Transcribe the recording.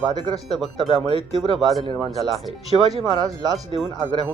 वादग्रस्त वक्तव्यामुळे तीव्र वाद निर्माण झाला आहे. शिवाजी महाराज लाच देऊन आग्र्याहून.